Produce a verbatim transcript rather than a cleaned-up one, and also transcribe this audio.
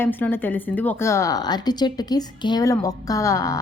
టైమ్స్లోనే తెలిసింది, ఒక అరటి చెట్టుకి కేవలం ఒక్క.